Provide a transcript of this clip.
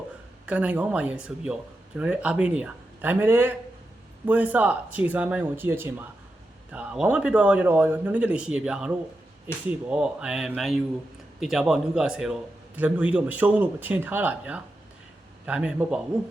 ကန်နိုင်ကောင်းပါရဲ့ဆိုပြီးတော့ကျွန်တော်လည်းအားပေးနေတာ။ဒါပေမဲ့လည်းပွဲစခြေစွမ်းပိုင်းကိုကြည့်ရချင်းမှာဒါ1-1ဖြစ်တော့ကျတော့မျှော်လင့်ချက်လေးရှိရဗျာ။ငါတို့ AC ပေါ့၊အဲမန်ယူတေချာပေါက်နူကာဆယ်တော့ဒီလိုမျိုးကြီးတော့မရှုံးလို့မထင်ထားတာဗျာ။ဒါပေမဲ့မဟုတ်ပါဘူး။